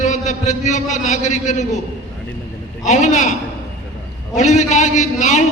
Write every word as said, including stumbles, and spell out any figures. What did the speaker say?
ಇರುವಂತ ಪ್ರತಿಯೊಬ್ಬ ನಾಗರಿಕನಿಗೂ ಅವನ ಒಳಿತಿಗಾಗಿ ನಾವು.